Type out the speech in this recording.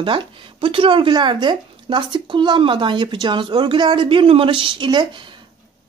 Model. Bu tür örgülerde lastik kullanmadan yapacağınız örgülerde 1 numara şiş ile.